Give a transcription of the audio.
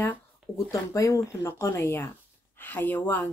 Ugu dambeyn wuxuu noqonayaa xayawaan.